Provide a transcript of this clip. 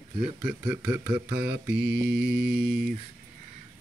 Puppies.